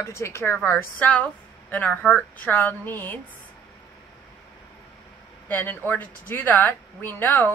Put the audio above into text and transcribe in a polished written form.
To take care of ourselves and our heart child needs. And in order to do that, we know